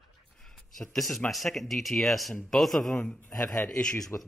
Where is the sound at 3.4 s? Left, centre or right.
Left.